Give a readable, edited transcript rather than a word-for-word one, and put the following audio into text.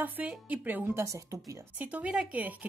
Café y preguntas estúpidas. Si tuviera que describir